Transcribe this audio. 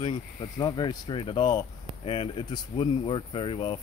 But it's not very straight at all, and it just wouldn't work very well.